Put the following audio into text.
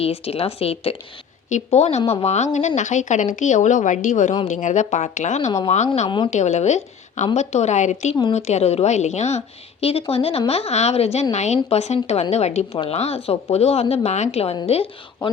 ஜிஎஸ்டிலாம் சேர்த்து. இப்போது நம்ம வாங்கின நகை கடனுக்கு எவ்வளோ வட்டி வரும் அப்படிங்கிறத பார்க்கலாம். நம்ம வாங்கின அமௌண்ட் எவ்வளவு? 51,360 ரூபா இல்லையா? இதுக்கு வந்து நம்ம ஆவரேஜாக 9% வந்து வட்டி போடலாம். ஸோ பொதுவாக வந்து பேங்க்கில் வந்து